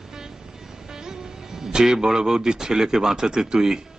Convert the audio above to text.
যে বড় বৌদির ছেলেকে বাঁচাতে তুই।